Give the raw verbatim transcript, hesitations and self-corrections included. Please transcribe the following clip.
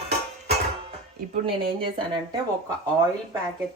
ఇప్పుడు నేను ఏం చేశానంటే ఒక ఆయిల్ ప్యాకెట్.